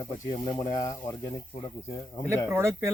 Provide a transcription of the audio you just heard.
પછી એમણે મને આ ઓર્ગેનિક પ્રોડક્ટ વિશે સમજાવ્યું. એટલે પ્રોડક્ટ.